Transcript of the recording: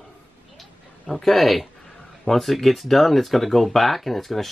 Okay, once it gets done, it's going to go back and it's going to